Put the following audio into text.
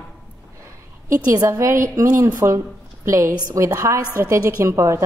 It is a very meaningful place with high strategic importance.